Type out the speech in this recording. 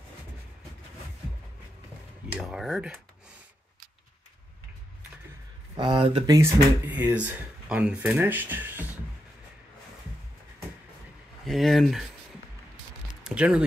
Yard. The basement is unfinished, and generally